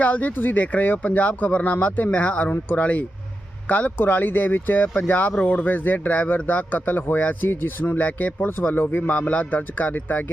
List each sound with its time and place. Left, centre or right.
0.0 s speech: left
7.4 s speech: left
8.4 s speech: left